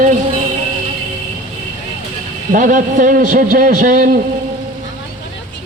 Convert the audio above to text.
Bhagat Singh, Surya Sen.